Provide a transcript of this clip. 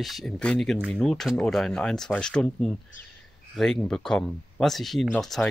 In wenigen Minuten oder in ein, zwei Stunden Regen bekommen. Was ich Ihnen noch zeige.